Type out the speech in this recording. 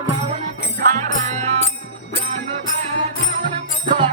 Tukaram.